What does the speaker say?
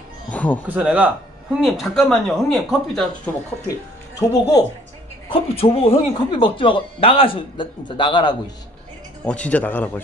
그래서 내가 형님 잠깐만요. 형님 커피 줘봐. 커피 줘보고 형님 커피 먹지 말고 나가셔. 나가라고 이씨. 진짜 나가라고.